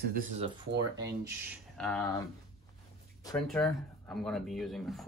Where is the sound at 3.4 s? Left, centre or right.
Centre.